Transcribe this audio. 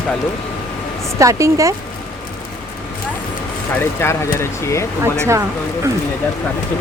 चालू. स्टार्टिंग काय? 4,500ची आहे तुम्हाला. डिस्काउंट 3,700.